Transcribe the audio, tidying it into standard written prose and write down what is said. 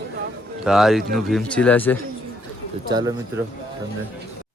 તો આ રીતનું ભીમશિલા છે. તો ચાલો મિત્રો, તમને.